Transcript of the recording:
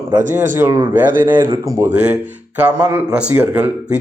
ரஜினி ரசிகர்கள் வேதனையாக இருக்கும்போது கமல் ரசிகர்கள்,